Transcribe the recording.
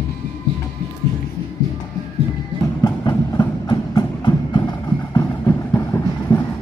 (no speech)